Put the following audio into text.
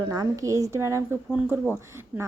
না। আমি কি এইচডি ম্যাডামকে ফোন করব? না।